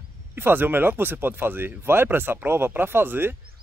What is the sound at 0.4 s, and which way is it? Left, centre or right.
Speech, right.